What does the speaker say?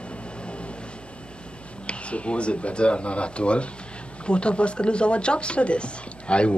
Suppose it better than none at all. Both of us could lose our jobs for this. I